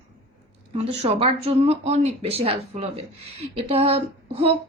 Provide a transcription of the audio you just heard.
আমাদের সবার জন্য অনেক বেশি হেল্পফুল হবে। এটা হোক।